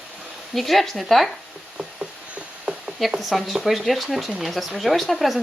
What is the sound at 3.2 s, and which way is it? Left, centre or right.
Speech, centre.